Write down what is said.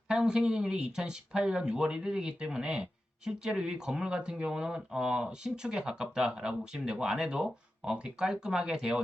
사용 승인일이 2018년 6월 1일이기 때문에 실제로 이 건물 같은 경우는 신축에 가깝다라고 보시면 되고 안에도 되게 깔끔하게 되어